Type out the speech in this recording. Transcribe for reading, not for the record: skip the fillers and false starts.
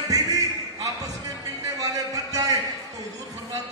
बीवी आपस में मिलने वाले बन जाए तो हुजूर फरमाते।